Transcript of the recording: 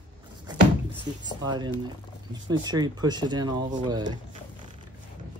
You see it slide in there. Just make sure you push it in all the way.